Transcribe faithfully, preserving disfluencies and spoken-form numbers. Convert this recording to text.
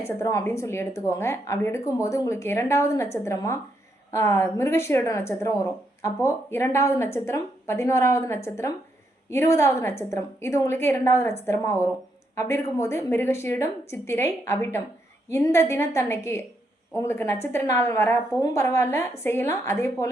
நட்சத்திரம் அப்படின்னு சொல்லி எடுத்துக்கோங்க. அப்படி எடுக்கும்போது உங்களுக்கு இரண்டாவது நட்சத்திரமாக மிருகஷீரட நட்சத்திரம் வரும். அப்போது இரண்டாவது நட்சத்திரம், பதினோராவது நட்சத்திரம், இருபதாவது நட்சத்திரம், இது உங்களுக்கு இரண்டாவது நட்சத்திரமாக வரும். அப்படி இருக்கும்போது மிருகஷீரிடம், சித்திரை, அவிட்டம் இந்த தினத்தன்னைக்கு உங்களுக்கு நட்சத்திர நாள் வரப்பவும் பரவாயில்ல, செய்யலாம். அதே போல்.